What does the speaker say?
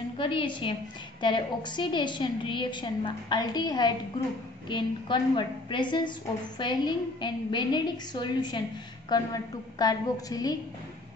કરીએ છીએ ત્યારે oxidation રિએક્શનમાં aldehyde group can convert presence of Fehling and Benedict solution convert to carboxylic.